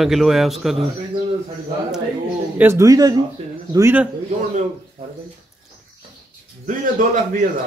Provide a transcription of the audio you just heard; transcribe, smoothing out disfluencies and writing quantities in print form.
Kilo है उसका दूध। इस दुई दा जी, दुई दा। दुई ने 2,20,000।